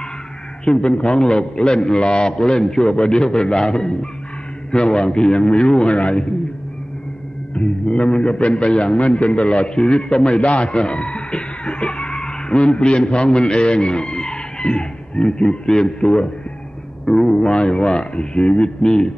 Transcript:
ซึ่งเป็นของหลอกเล่นหลอกเล่นชั่วประเดี๋ยวประดาว ระหว่างที่ยังไม่รู้อะไร แล้วมันก็เป็นไปอย่างนั้นจนตลอดชีวิตก็ไม่ได้ มันเปลี่ยนของมันเอง มันจึงเตรียมตัว รู้ไว้ว่าชีวิตนี้